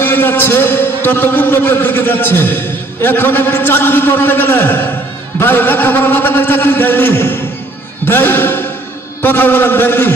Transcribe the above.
যাচ্ছে তত উন্নতির দিকে যাচ্ছে। এখন একটি চাকরি করতে গেলে ভাই লেখাপড়া না থাকলে চাকরি দেয়নি, দেয়? কথা বলেন, দেয়নি?